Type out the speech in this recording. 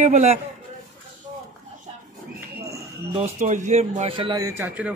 है दोस्तों, ये माशाल्लाह ये चाचू ने।